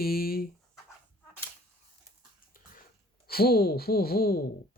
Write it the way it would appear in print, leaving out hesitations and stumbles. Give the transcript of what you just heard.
후, 후, 후.